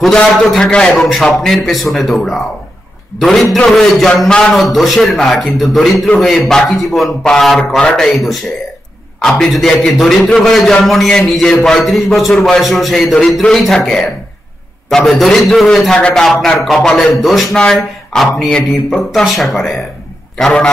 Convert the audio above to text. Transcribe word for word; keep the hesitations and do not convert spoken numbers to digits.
ক্ষুধার্ত থাকা এবং স্বপ্নের পেছনে দৌড়াও। দরিদ্র হয়ে জন্মানো দোষের না, কিন্তু দরিদ্র হয়ে বাকি জীবন পার করাটাই দোষের। আপনি যদি একটি দরিদ্র ঘরে জন্ম নিয়ে নিজের পঁয়ত্রিশ বছর বয়সেও সেই দরিদ্রই থাকেন, তবে দরিদ্র হয়ে থাকাটা আপনার কপালের দোষ নয়, আপনি এটি প্রত্যাশা করেন। কারণ।